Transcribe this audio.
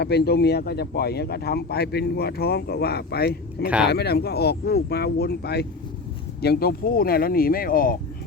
ถ้าเป็นตัวเมียก็จะปล่อยเงี้ยก็ทำไปเป็นวัวท้องก็ว่าไปถ้ามันขายไม่ได้มันก็ออกลูกมาวนไป อย่างตัวผู้เนี่ยเราหนีไม่ออก